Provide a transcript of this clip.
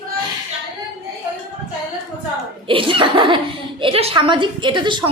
এটা সামাজিক, এটা যে।